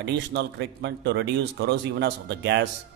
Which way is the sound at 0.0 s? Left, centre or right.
Right.